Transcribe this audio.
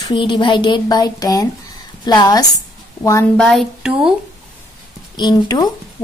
3 divided by 10 plus 1 by 2 into.